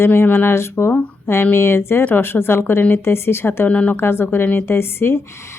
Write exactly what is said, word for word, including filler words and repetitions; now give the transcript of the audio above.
মেহমান আসবো, তাই আমি এই যে রসও জাল করে নিতেছি, সাথে অন্যান্য কাজও করে নিতেছি।